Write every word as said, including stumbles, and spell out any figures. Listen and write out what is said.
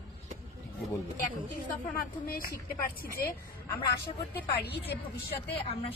কি বলবে? একত্রিশ দফার মাধ্যমে শিখতে পারছি যে আমরা আশা করতে পারি যে ভবিষ্যতে আমরা।